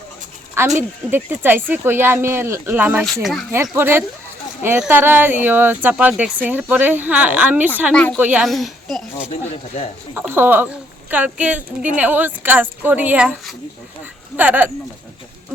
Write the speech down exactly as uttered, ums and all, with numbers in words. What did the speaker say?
আমি দেখতে চাইছি কইয়া আমি লামাইছি। এরপরে এ, তারা ইয়ো চাপাল দেখছে। এরপরে হ্যাঁ, আমি স্বামীর কইয়া আমি হ, কালকে দিনে ও কাজ করিয়া তারা।